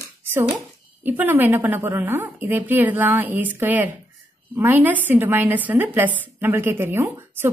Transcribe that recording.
So இப்போ நம்ம என்ன பண்ண போறோம்னா, இதை எப்படி எழுதலாம்? A square minus into minus வந்து பிளஸ், நம்மளுக்கே தெரியும். ஸோ.